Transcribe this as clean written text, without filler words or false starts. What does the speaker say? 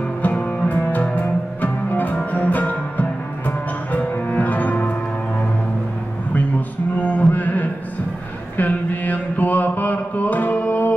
Fuimos nubes que el viento apartó.